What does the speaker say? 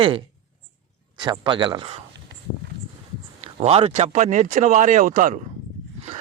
చెప్పగలరు. వారు చెప్ప నేర్చిన వారే అవుతారు.